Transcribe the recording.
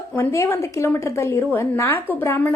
ಒಂದೇ ಒಂದು ಕಿಲೋಮೀಟರ್ದಲ್ಲಿರುವ 4 ಬ್ರಾಹ್ಮಣ.